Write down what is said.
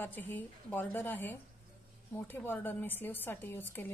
ही border आहे, मोठी border मी स्लीव्हसाठी use केली.